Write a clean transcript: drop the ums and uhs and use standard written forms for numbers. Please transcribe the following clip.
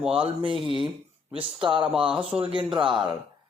வால்மீகி விஸ்தாரமாக சொல்கின்றார்.